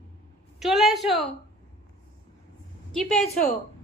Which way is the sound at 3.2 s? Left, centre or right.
Centre.